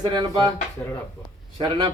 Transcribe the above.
ಹೆಸರೇನಪ್ಪ? Sharanappa. Sharana.